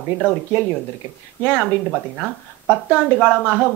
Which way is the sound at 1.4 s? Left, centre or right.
Centre.